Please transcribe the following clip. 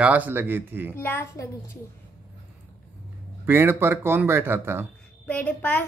प्यास लगी थी। प्यास लगी थी। पेड़ पर कौन बैठा था? पेड़ पर।